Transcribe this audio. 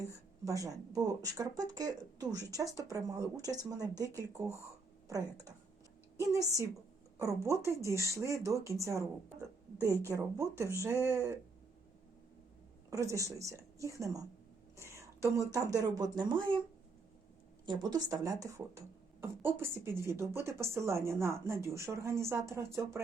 Бажань, бо шкарпетки дуже часто приймали участь в мене в декількох проєктах. І не всі роботи дійшли до кінця року. Деякі роботи вже розійшлися, їх нема. Тому там, де робот немає, я буду вставляти фото. В описі під відео буде посилання на Надюшу, організатора цього проєкту.